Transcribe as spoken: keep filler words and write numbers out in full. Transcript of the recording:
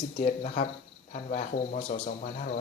สิบเจ็ด นะครับธันวาคมพศ